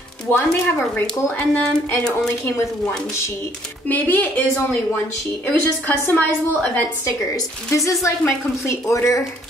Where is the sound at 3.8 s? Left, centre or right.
Left.